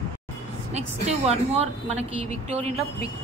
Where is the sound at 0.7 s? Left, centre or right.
Centre.